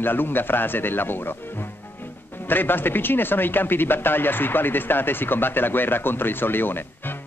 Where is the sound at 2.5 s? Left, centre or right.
Left.